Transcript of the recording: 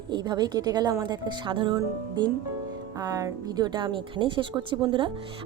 এইভাবেই কেটে গেল আমাদের একটা সাধারণ দিন। আর ভিডিওটা আমি এখানেই শেষ করছি বন্ধুরা।